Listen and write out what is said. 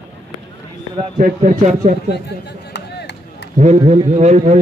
तीसरा चक्कर।